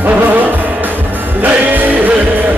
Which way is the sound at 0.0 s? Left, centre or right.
Right.